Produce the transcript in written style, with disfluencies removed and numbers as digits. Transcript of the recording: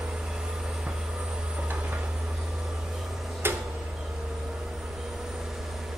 (no speech)